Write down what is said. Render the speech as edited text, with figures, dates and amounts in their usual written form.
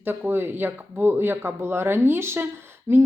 Такою, яка була раніше.